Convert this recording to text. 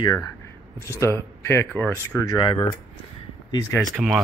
Here, with just a pick or a screwdriver, these guys come off.